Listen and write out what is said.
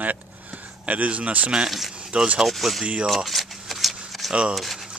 That is in the cement. It does help with the